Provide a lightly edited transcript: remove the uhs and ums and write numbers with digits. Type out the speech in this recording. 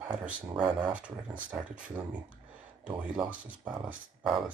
Patterson ran after it and started filming, though he lost his balance.